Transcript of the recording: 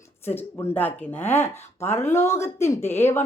சரி, உண்டாக்கின பரலோகத்தின் தேவன்.